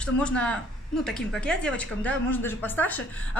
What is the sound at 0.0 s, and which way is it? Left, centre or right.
A woman's voice, centre.